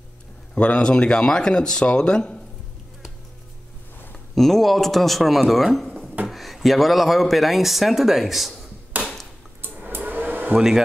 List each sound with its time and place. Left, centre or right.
0.6 s speech: left
4.4 s speech: centre
8.9 s a sound: right
9.9 s hair dryer: right
10.5 s speech: centre